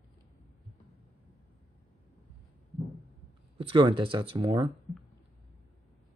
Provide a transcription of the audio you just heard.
Let's go and test out some more.